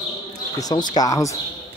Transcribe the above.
Aqui são os carros.